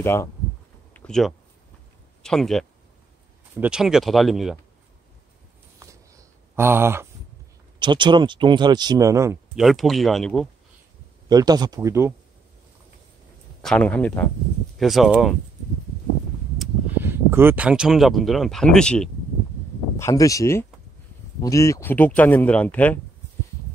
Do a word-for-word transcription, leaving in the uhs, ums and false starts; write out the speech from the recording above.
그죠? 천 개. 근데 천 개 더 달립니다. 아, 저처럼 농사를 지면은 열 포기가 아니고 열다섯 포기도 가능합니다. 그래서 그 당첨자분들은 반드시 반드시 우리 구독자님들한테.